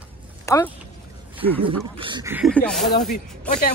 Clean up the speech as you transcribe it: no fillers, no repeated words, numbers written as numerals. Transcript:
ଆମେ।